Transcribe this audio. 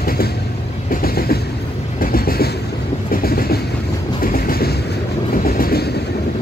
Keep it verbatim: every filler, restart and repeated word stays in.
(no speech)